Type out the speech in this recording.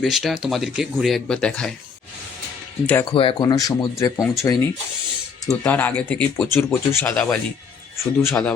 পরিবেশটা তোমাদেরকে ঘুরে একবার দেখায়। দেখো এখনও সমুদ্রে পৌঁছয়নি, তো তার আগে থেকেই প্রচুর প্রচুর সাদা বালি, শুধু সাদা।